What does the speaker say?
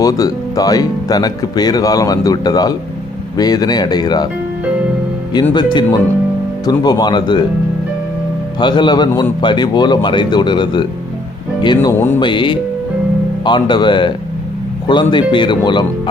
போது தாய் தனக்கு பேறுகாலம் வந்துவிட்டதால் வேதனை அடைகிறார். இன்பத்தின் முன் துன்பமானது பகலவன் முன் பனி போல மறைந்து விடுகிறது என்னும் உண்மையை ஆண்டவர் குழந்தை பேறு மூலம்.